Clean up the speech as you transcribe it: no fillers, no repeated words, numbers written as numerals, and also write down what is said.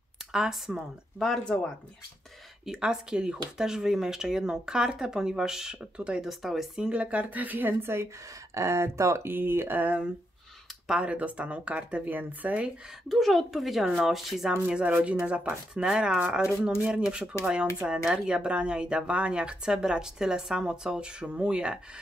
As monet. Bardzo ładnie. I as kielichów. Też wyjmę jeszcze jedną kartę, ponieważ tutaj dostały single kartę więcej, to i pary dostaną kartę więcej. Dużo odpowiedzialności za mnie, za rodzinę, za partnera, a równomiernie przepływająca energia brania i dawania. Chcę brać tyle samo, co otrzymuję.